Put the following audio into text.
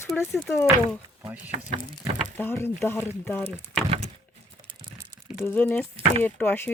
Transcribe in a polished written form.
ছুড়েছে তো। 500 চিংড়ি। দারুণ দারুণ দারুণ। দুজন এসছি, একটু।